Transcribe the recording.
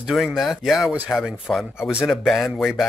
Doing that, yeah, I was having fun. I was in a band way back.